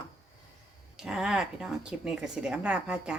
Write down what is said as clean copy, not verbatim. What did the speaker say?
ค่ะ พี่น้อง คลิปนี้ก็สิได้อำลาพาจาก